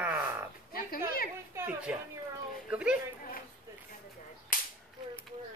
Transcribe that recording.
Now come here. Good job. Go over there.